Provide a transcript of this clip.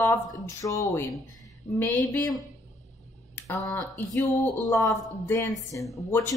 Loved drawing. Maybe you loved dancing, watching.